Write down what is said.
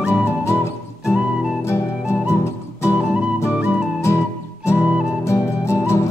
(no speech)